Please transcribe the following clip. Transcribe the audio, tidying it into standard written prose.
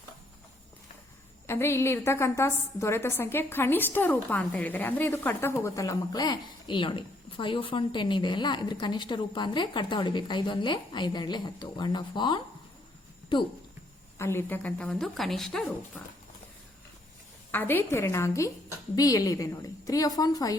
ಅಂದ್ರೆ ಇಲ್ಲಿ ಇರ್ತಕ್ಕಂಥ ದೊರೆತ ಸಂಖ್ಯೆ ಕನಿಷ್ಠ ರೂಪ ಅಂತ ಹೇಳಿದರೆ, ಅಂದ್ರೆ ಇದು ಕಡ್ತಾ ಹೋಗುತ್ತಲ್ಲ ಮಕ್ಕಳೇ. ಇಲ್ಲಿ ನೋಡಿ, 5 ಅಪಾನ್ 10 ಇದೆ ಅಲ್ಲ, ಇದ್ರ ಕನಿಷ್ಠ ರೂಪ ಅಂದ್ರೆ ಕಡ್ತಾ ಹೊಡಿಬೇಕು. ಐದೊಂದ್ಲೆ ಐದೆರಡ್ಲೆ 10, 1 ಅಪಾನ್ 2 ಅಲ್ಲಿರ್ತಕ್ಕಂಥ ಒಂದು ಕನಿಷ್ಠ ರೂಪ. ಅದೇ ತೆರನಾಗಿ ಬಿ ಎಲ್ಲಿ ಇದೆ ನೋಡಿ, 3 ಅಪಾನ್ 5.